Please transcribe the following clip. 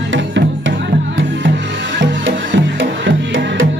(no speech)